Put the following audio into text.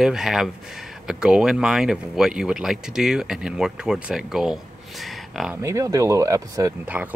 Have a goal in mind of what you would like to do and then work towards that goal. Maybe I'll do a little episode and talk a